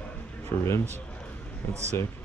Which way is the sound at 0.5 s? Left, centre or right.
Left.